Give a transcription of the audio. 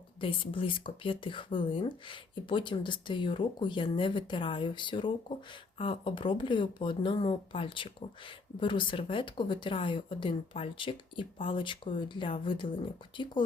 Десь близько 5 хвилин, і потім достаю руку, я не витираю всю руку, а оброблюю по одному пальчику. Беру серветку, витираю один пальчик і паличкою для видалення кутікули.